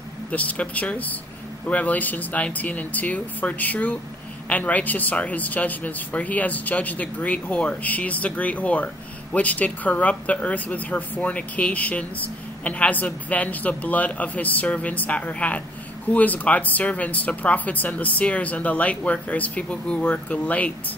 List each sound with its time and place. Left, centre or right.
0.3 s speech: centre